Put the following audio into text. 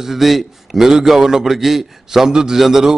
పరిస్థితి మెరుగ్గా ఉన్నప్పటికీ సంతృప్తి చెందరు.